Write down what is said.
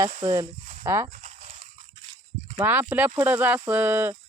असल हा, मग आपल्या पुढं असं.